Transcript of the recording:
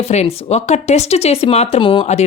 Friends, ఒక్క test చేసి మాత్రము అది.